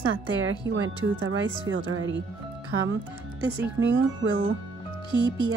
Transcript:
Not there, he went to the rice field already. Come, this evening will he be